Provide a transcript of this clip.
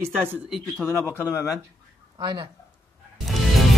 İsterseniz ilk bir tadına bakalım hemen. Aynen.